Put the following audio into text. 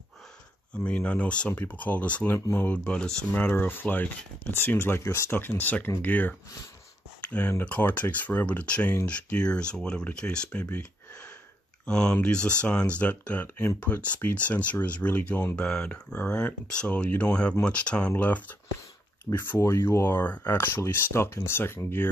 I mean, I know some people call this limp mode, but it's a matter of like, it seems like you're stuck in second gear and the car takes forever to change gears or whatever the case may be. These are signs that that input speed sensor is really going bad. All right, so you don't have much time left before you are actually stuck in second gear.